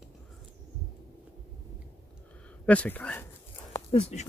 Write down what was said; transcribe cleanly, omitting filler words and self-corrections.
Ist egal. Ist nicht.